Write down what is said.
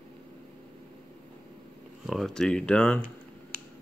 So after you're done,